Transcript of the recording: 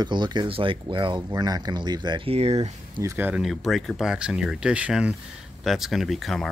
Took a look at it, was like, well, we're not going to leave that here. You've got a new breaker box in your addition. That's going to become our